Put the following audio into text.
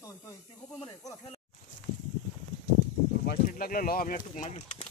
লাগলে ল, আমি একটু।